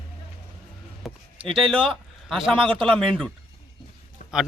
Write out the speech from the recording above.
এটা হলো Assam Agartala main root.